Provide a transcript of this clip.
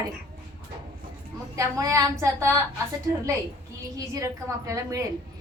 मग त्यामुळे आमचं आता असं ठरलंय की ही जी रक्कम आपल्याला मिळेल.